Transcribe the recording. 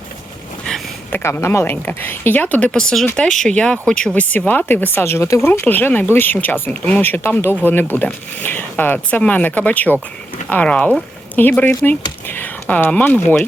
Така вона маленька. І я туди посажу те, що я хочу висівати, висаджувати в ґрунт уже найближчим часом, тому що там довго не буде. Це в мене кабачок Арал гібридний, мангольд.